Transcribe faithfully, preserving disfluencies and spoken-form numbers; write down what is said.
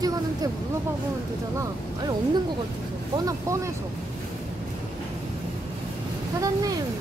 직원한테 물어봐보면 되잖아. 아니, 없는 것 같아서. 뻔한 뻔해서. 사장님.